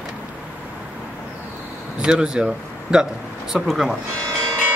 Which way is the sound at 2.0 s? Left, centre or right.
Centre.